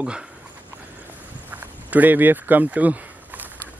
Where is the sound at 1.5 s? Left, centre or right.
Centre.